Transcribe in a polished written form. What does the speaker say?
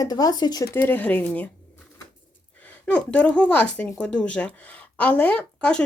24 гривні. Ну, дороговастенько дуже. Але кажуть,